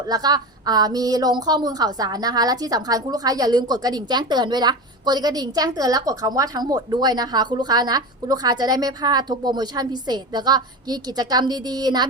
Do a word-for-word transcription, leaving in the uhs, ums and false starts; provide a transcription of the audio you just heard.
แล้วก็อ่ามีลงข้อมูลข่าวสารนะคะ และที่สำคัญคุณลูกค้าอย่าลืมกดกระดิ่งแจ้งเตือนด้วยนะ กดกระดิ่งแจ้งเตือนแล้วกดคำว่าทั้งหมดด้วยนะคะ คุณลูกค้านะ คุณลูกค้าจะได้ไม่พลาดทุกโปรโมชั่นพิเศษ แล้วก็มีกิจกรรมดีๆนะ